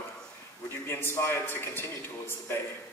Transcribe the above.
Would you be inspired to continue towards the bay?